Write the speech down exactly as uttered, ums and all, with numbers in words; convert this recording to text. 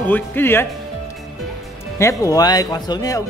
Ui, cái gì đấy? Hết ủa, quá sướng thế ông.